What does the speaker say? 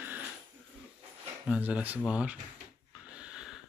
Mənzərəsi var.